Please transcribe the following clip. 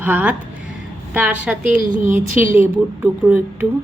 ভাত, তার সাথে নিয়েছি লেবুর টুকরো একটু।